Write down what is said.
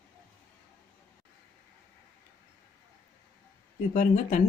இது பாருங்கள், தண்ணி.